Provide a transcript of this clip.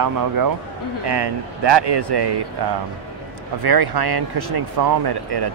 Mogo, and that is a very high-end cushioning foam. It